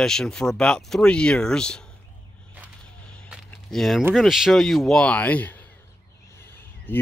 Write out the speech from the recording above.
For about 3 years, and we're going to show you why you